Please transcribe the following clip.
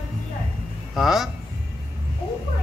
Huh?